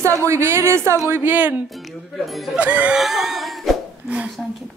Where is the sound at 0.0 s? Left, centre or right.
Right.